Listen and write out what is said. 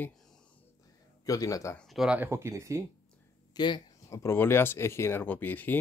Πιο δυνατά. Τώρα έχω κινηθεί και ο προβολέας έχει ενεργοποιηθεί.